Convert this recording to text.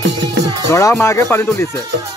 দৰা মাকে পানী তুলিছে।